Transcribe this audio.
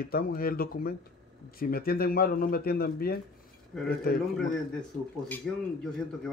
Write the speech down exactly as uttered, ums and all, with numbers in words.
Necesitamos el documento. Si me atienden mal o no me atienden bien. Pero este, el hombre de, de su posición, yo siento que